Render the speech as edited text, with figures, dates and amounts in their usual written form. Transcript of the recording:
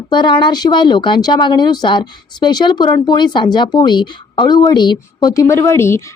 तत्पर राहणार. शिवाय लोकांच्या मागणीनुसार स्पेशल पुरणपोळी, सांजापोळी, अळूवडी, कोथिंबीरवडी.